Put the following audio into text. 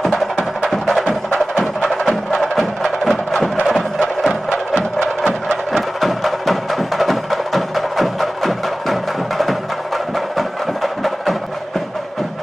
(no speech)